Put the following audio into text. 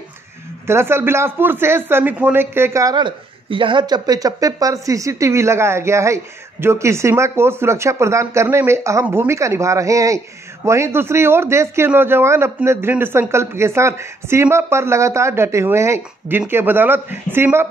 दरअसल बिलासपुर से समीप होने के कारण यहां चप्पे चप्पे पर सीसीटीवी लगाया गया है, जो कि सीमा को सुरक्षा प्रदान करने में अहम भूमिका निभा रहे हैं। वहीं दूसरी ओर देश के नौजवान अपने दृढ़ संकल्प के साथ सीमा पर लगातार डटे हुए हैं, जिनके बदौलत सीमा।